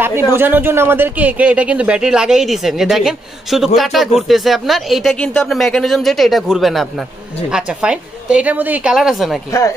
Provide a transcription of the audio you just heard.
আপনি বোঝানোর জন্য আমাদেরকে এটা কিন্তু ব্যাটারি লাগাই দিয়েছেন যে দেখেন শুধু কাটা ঘুরতেছে আপনার, এটা কিন্তু আপনার মেকানিজম যেটা, এটা ঘুরবে না আপনার। আচ্ছা ফাইন। তো এটার মধ্যে কি কালার আছে নাকি? হ্যাঁ।